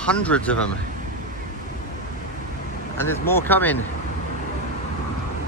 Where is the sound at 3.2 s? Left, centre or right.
Centre.